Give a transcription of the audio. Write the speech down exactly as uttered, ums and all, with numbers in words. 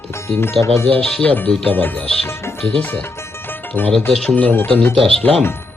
তিনটা বাজে আসি আর দুইটা বাজে আসি, ঠিক আছে? তোমার যে সুন্দর মতো নিতে আসলাম।